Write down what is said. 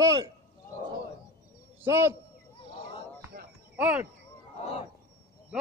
6, 7, 8।